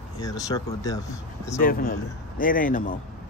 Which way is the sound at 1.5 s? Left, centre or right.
Left.